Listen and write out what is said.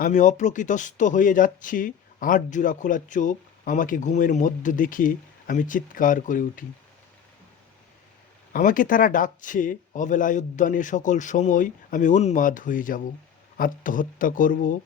আমি অপ্রকৃতস্থ হয়ে যাচ্ছি। আট জোড়া খোলা চোখ আমাকে ঘুমের মধ্যে দেখে আমি চিৎকার করে উঠি। আমাকে তারা ডাকছে। অবেলায় উদ্যানে সকল সময় আমি উন্মাদ হয়ে যাব, আত্মহত্যা করব।